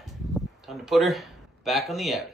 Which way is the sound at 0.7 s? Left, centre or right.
Centre.